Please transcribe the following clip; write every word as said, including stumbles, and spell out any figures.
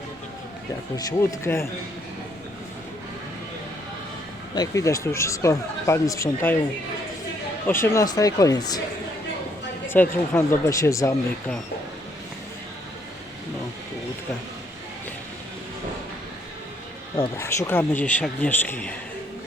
Jakąś łódkę. No jak widać, tu już wszystko panie sprzątają. osiemnasta i koniec. Centrum handlowe się zamyka. No, tu łódka. Dobra, szukamy gdzieś Agnieszki.